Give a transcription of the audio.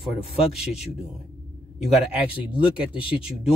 For the fuck shit you doing. You got to actually look at the shit you doing.